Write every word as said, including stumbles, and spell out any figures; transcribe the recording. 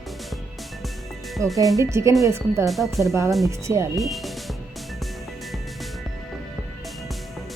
Okay అండి, chicken వేసుకున్న తర్వాత ఒకసారి బాగా మిక్స్ చేయాలి.